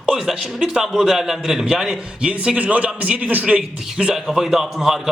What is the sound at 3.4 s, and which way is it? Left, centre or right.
Speech, centre.